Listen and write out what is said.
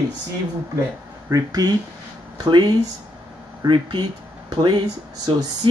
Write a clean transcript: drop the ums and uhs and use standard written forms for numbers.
S'il vous plaît. Repeat, please. Repeat, please. So.